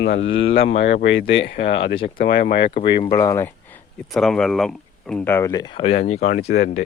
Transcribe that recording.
നല്ല മഴ പെയ്ത് അതിശക്തമായ മഴയൊക്കെ പെയ്യുമ്പോഴാണ് ഇത്രയും വെള്ളം ഉണ്ടാവില്ലേ. അത് ഞാൻ ഇനി കാണിച്ചു തരണ്ട്.